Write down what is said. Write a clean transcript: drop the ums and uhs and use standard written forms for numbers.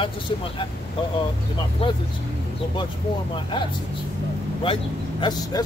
Not just in my presence, but much more in my absence, right? That's